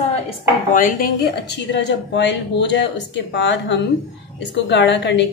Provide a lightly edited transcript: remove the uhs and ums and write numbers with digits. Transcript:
इसको बॉयल देंगे अच्छी तरह। जब बॉयल हो जाए उसके बाद हम इसको गाढ़ा करने।